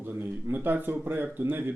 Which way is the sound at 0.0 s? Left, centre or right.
Right.